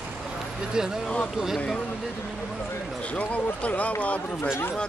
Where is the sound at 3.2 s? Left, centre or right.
Left.